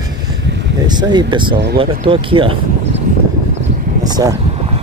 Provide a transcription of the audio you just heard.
É isso aí, pessoal. Agora eu tô aqui, ó, nessa